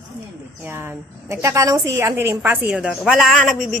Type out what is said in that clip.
Yan. Nagtatanong si Auntie Rimpa, sino daw? Wala, nagbibideo.